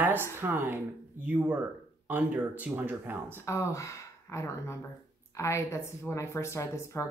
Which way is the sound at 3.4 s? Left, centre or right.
Left.